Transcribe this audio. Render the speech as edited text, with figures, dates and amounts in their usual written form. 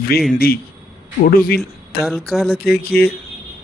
വേണ്ടി ഒടുവിൽ തൽക്കാലത്തേക്ക്.